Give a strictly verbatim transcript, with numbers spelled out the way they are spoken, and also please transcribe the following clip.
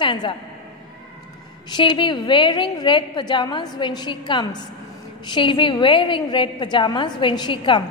Stanza. She'll be wearing red pajamas when she comes. She'll be wearing red pajamas when she comes.